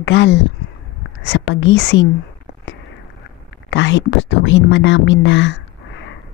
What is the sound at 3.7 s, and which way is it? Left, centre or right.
Speech, left.